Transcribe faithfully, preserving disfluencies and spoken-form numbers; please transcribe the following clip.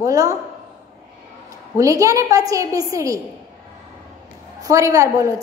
બોલો, ભૂલી ગયા ને પાછી એબીસીડી? ફરીવાર બોલો.